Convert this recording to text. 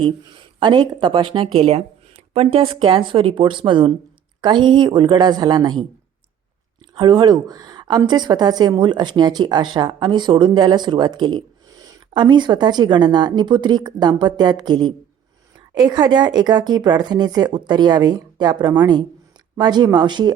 अनेक तपासण्या केल्या, पण त्या स्कॅन्स व रिपोर्ट्समधून काहीही उलगडा झाला नाही. हळूहळू आमचे स्वतःचे मूल असण्याची आशा आम्ही सोडून द्यायला सुरुवात केली. आम्ही स्वतःची गणना निपुत्रिक दाम्पत्यात केली. एखाद्या एकाकी प्रार्थनेचे उत्तर यावे त्याप्रमाणे माझी मावशी.